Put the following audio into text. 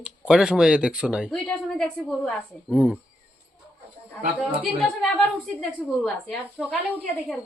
কয়টার সময় দেখছো নাই? 2টার সময় দেখছি গরু আছে। আর 3টার সময় আবার উঠছি, দেখছি গরু আছে। আর সকালে উঠিয়ে দেখি আর।